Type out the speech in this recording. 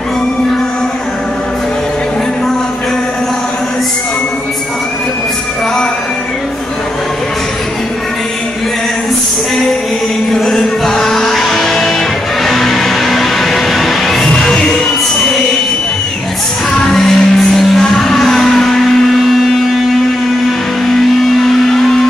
In my bed I sometimes cry. You didn't even say goodbye. You didn't take the time to lie.